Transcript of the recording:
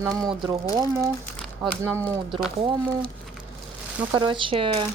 Одному, другому, одному, другому. Ну, коротше.